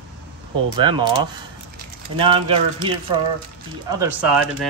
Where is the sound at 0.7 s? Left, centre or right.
Centre.